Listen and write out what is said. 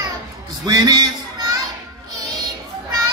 'Cause when it's right, it's right.